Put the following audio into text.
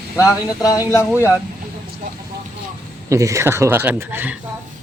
Tracking na tracking lang ho yan. Hindi kakabakan.